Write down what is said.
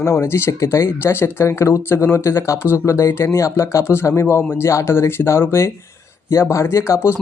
होण्याची शक्यता आहे. ज्या शेतकऱ्यांकडे उच्च गुणवत्तेचा कापूस उपलब्ध आहे, त्यांनी आपला कापूस हमी भाव म्हणजे 8110 रुपये या भारतीय कापूस.